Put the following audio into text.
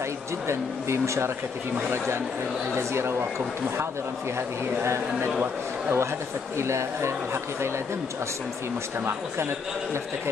سعيد جدا بمشاركتي في مهرجان الجزيرة، وكنت محاضرا في هذه الندوة، وهدفت إلى الحقيقة إلى دمج الصم في مجتمع، وكانت لفتة.